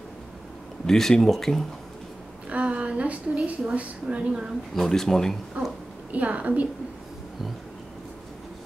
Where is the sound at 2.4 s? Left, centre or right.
Right.